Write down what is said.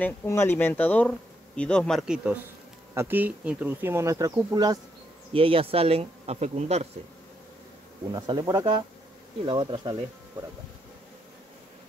Un alimentador y dos marquitos. Aquí introducimos nuestras cúpulas y ellas salen a fecundarse. Una sale por acá y la otra sale por acá.